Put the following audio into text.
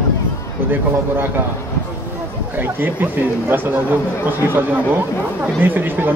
Poder colaborar com a equipe, graças a Deus eu consegui fazer um gol. Fiquei bem feliz pela